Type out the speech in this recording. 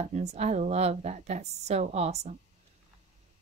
Buttons. I love that. That's so awesome.